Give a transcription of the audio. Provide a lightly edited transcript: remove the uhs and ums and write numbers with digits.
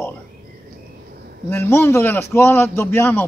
Nel mondo della scuola dobbiamo